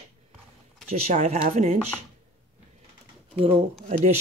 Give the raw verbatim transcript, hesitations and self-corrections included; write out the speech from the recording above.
just shy of half an inch. Little addition.